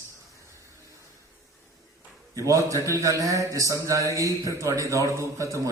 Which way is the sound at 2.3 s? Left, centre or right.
Right.